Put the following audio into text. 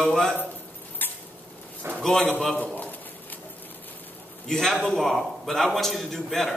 What? Going above the law. You have the law, but I want you to do better.